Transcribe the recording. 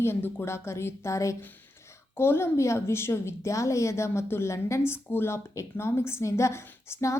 ಎಂದು ಕೂಡ ಕರೆಯುತ್ತಾರೆ. ಕೊಲಂಬಿಯಾ ವಿಶ್ವವಿದ್ಯಾಲಯದ ಮತ್ತು London school of ಎಕನಾಮಿಕ್ಸ್ನಿಂದ.